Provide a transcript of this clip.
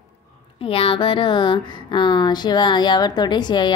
Yawar Shiva యావర్తోటి.